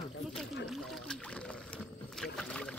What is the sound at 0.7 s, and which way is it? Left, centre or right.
Rowboat, centre.